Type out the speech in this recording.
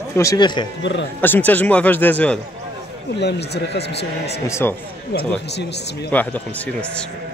كلشي بخير. برا. اش من تجمع فاش دازو هذا؟ والله من الزريقات مسوق. مسوق. 51 و600. 51 و600.